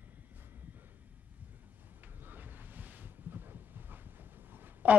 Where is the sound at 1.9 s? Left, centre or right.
Right.